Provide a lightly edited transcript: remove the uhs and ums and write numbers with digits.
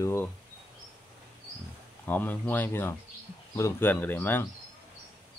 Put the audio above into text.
ดู หอมห่วยๆ พี่น้อง บ่ต้องเคี่ยนก็ได้มั้ง